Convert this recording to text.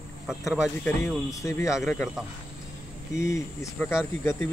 पत्थरबाजी करी, उनसे भी आग्रह करता हूँ कि इस प्रकार की गतिविधि।